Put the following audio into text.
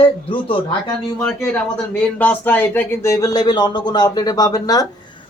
দ্রুত Dhaka new market আমাদের main ব্রাঞ্চটা, এটা কিন্তু এভেলেবেল, অন্য কোনো আউটলেটে পাবেন না।